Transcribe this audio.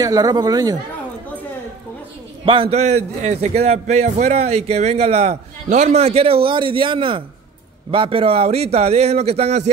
La ropa para los niños. Va, entonces se queda Pey afuera y que venga la Norma, quiere jugar, y Diana. Va, pero ahorita dejen lo que están haciendo.